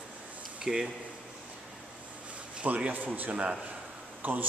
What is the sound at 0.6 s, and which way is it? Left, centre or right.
Speech, centre.